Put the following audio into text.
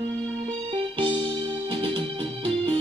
(no speech)